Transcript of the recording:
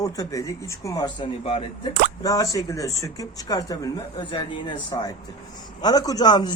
Ortopedik iç kumaştan ibarettir. Rahat şekilde söküp çıkartabilme özelliğine sahiptir. Ana kucağımızı.